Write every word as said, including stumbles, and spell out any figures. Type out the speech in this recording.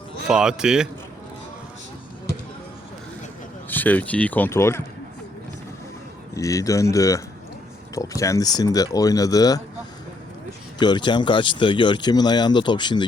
Fatih. Şevki iyi kontrol. İyi döndü. Top kendisinde oynadı. Görkem kaçtı. Görkem'in ayağında top şimdi.